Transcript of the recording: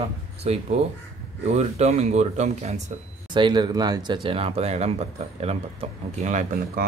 So இப்போது ஒரு term இங்கே ஒரு டேர்ம் கேன்சல், சைடில் இருக்கிறதுலாம் அழிச்சாச்சு. ஏன்னா அப்போ தான் இடம் பத்தோம். ஓகேங்களா? இப்போ இந்த